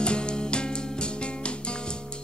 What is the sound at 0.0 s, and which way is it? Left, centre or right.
Music, left.